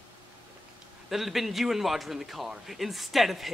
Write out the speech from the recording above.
That it had been you and Roger in the car instead of him.